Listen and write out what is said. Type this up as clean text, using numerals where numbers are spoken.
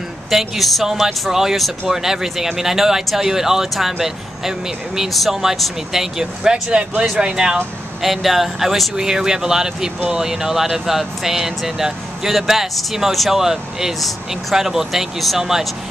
Thank you so much for all your support and everything. I mean, I know I tell you it all the time, but it means so much to me. Thank you. We're actually at Blizz right now, and I wish you were here. We have a lot of people, you know, a lot of fans, and you're the best. Team Ochoa is incredible. Thank you so much.